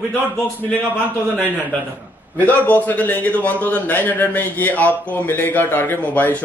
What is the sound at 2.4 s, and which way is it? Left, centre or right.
A man's voice, left.